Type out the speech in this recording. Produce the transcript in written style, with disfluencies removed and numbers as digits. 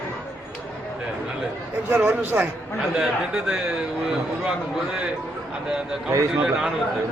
சரி, நல்லது. எம்ஜிஆர் ஒரு நிமிஷம் வாங்க. அந்த திட்டத்தை உருவாக்கும் போது அந்த அந்த கமிட்டியில நானும் இருந்தேன்.